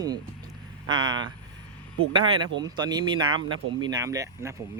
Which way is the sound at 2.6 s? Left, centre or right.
Centre.